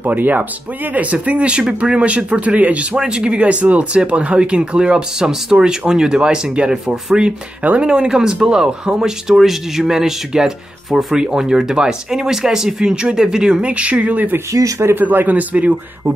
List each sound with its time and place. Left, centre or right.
0.0 s a man's voice: right
3.0 s speech: centre
3.3 s speech: right; by 11.1 s centre
11.1 s speech: centre
13.6 s speech: right
14.3 s speech: right
15.0 s a man's voice: right